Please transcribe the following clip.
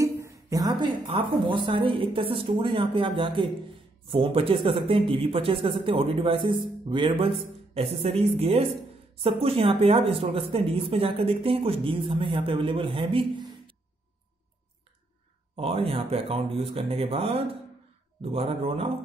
यहाँ पे आपको बहुत सारे एक तरह से स्टोर है जहाँ पे आप जाके फोन परचेज कर सकते हैं, टीवी परचेज कर सकते हैं, audio devices, wearables, accessories, gears, सब कुछ यहाँ पे आप इंस्टॉल कर सकते हैं। डील्स में जाकर देखते हैं, कुछ डील्स हमें यहाँ पे अवेलेबल हैं भी। और यहाँ पे अकाउंट यूज करने के बाद दोबारा ड्रॉ now.